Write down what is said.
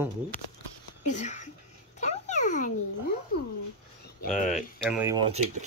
Come here, honey. No. All right, Emily, you want to take the